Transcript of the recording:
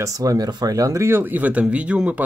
С вами Рафаэль Unreal, и в этом видео мы